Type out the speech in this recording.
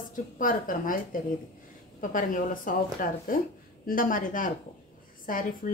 ஸ்ட்ரிப்பாக இருக்கிற மாதிரி தெரியுது. இப்போ பாருங்கள் எவ்வளோ சாஃப்டாக இருக்குது. இந்த மாதிரி தான் இருக்கும் சாரீ. ஃபுல்.